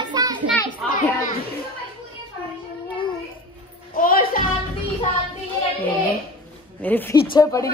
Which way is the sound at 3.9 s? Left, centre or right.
Left.